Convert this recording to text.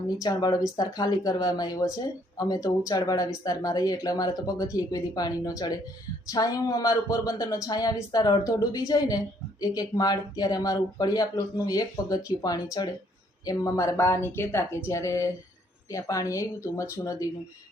નીચાણવાળો વિસ્તાર ખાલી કરવામાં આવ્યો છે. અમે તો ઊંચાણવાળા વિસ્તારમાં રહીએ એટલે અમારે તો પગથિયે કોઈ દી પાણી ન ચડે. છાયું અમારું પોરબંદરનો છાયા વિસ્તાર અડધો ડૂબી જાય ને એક એક માળ, ત્યારે અમારું કડિયા પ્લોટનું એક પગથિયું પાણી ચડે. એમ અમારા બાની કહેતા કે જ્યારે ત્યાં પાણી આવ્યું હતું મચ્છુ નદીનું.